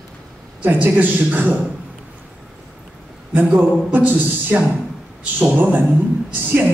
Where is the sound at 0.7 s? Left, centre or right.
Right.